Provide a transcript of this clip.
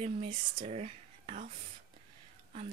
Mr. Elf on.